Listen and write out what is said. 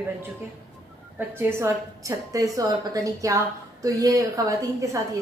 बन चुके हैं 25 और 36 और पता नहीं क्या। तो ये ख़वातीन के साथ ये।